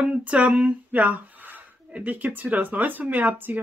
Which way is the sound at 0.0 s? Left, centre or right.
Right.